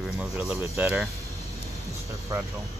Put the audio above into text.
Remove it a little bit better. They're fragile.